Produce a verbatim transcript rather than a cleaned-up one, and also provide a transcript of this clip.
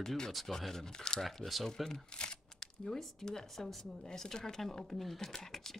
Let's go ahead and crack this open. You always do that so smooth. I have such a hard time opening the packages.